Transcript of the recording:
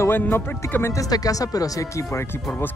Bueno, no prácticamente esta casa, pero sí aquí, por Bosque.